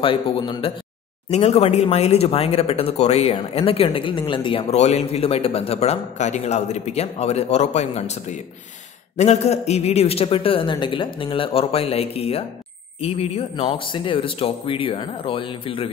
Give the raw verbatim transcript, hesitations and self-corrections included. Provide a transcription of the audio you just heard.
ആയി പോകുന്നുണ്ട്, നിങ്ങൾക്ക് വണ്ടിയിൽ മൈലേജ് ഭയങ്കര പെട്ടെന്ന് കുറയുകയാണ് എന്നൊക്കെ ഉണ്ടെങ്കിൽ നിങ്ങൾ എന്ത് ചെയ്യാം, റോയൽ എൻഫീൽഡുമായിട്ട് ബന്ധപ്പെടാം, കാര്യങ്ങൾ അവതരിപ്പിക്കാം, അവർ ഉറപ്പായും കൺസിഡർ ചെയ്യും. നിങ്ങൾക്ക് ഈ വീഡിയോ ഇഷ്ടപ്പെട്ടു എന്നുണ്ടെങ്കിൽ നിങ്ങൾ ഉറപ്പായും ലൈക്ക് ചെയ്യുക. ഈ വീഡിയോ നോക്സിന്റെ ഒരു സ്റ്റോക്ക് വീഡിയോ ആണ്, royal Enfield review.